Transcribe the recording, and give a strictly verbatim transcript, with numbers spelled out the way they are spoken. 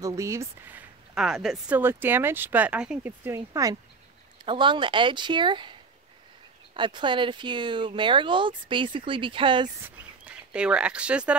The leaves uh, that still look damaged, but I think it's doing fine. Along the edge here, I planted a few marigolds, basically because they were extras that